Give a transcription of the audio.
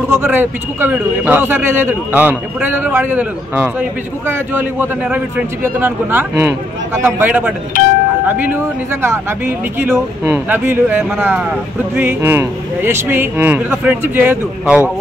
ఒకరు పిచ్చి కుక్క వీడు ఎప్పుడో ఒకసారి రేజ్ అవుతాడు, ఎప్పుడు రేజ్ అవుతాడు వాడికే తెలియదు. సో ఈ పిచ్చి కుక్క జోలికి పోతున్నా వీడు ఫ్రెండ్షిప్ చేస్తున్నా అనుకున్నా, కథం బయటపడ్డది. నబీలు నిజంగా నిఖిలు, నబీలు, మన పృథ్వీ, యష్మి వీళ్ళతో ఫ్రెండ్షిప్ చేయొద్దు.